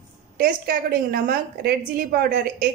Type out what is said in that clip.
Test के according नमक, red chilli powder 1।